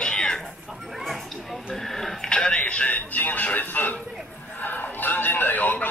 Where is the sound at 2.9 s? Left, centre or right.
Left.